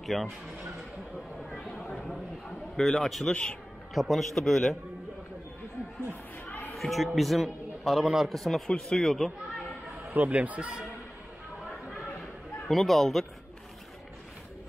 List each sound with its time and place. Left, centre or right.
0.0 s speech: centre
2.7 s a man's voice: centre
6.4 s a sound: left
6.7 s a man's voice: centre
10.1 s speech: right
12.6 s a man's voice: centre